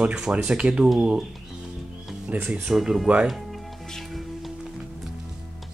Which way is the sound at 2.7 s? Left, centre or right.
Right.